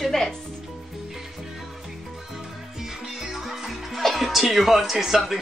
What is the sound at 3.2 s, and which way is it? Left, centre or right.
Speech, centre.